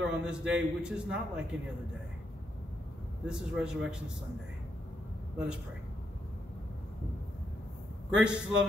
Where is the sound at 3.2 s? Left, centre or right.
Centre.